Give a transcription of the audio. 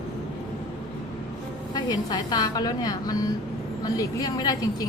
ถ้าเห็นสายตาเขาแล้วเนี่ย มันหลีกเลี่ยงไม่ได้จริงๆ